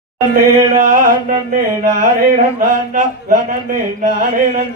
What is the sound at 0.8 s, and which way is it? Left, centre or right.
Music, right.